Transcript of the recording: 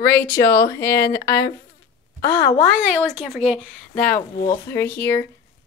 Rachel, and why I always can't forget that wolf right here.